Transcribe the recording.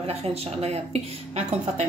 على خير ان شاء الله يا ربي. معكم فاطمة.